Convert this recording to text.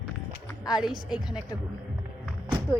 আর এইখানে একটা গুড়ি। তো।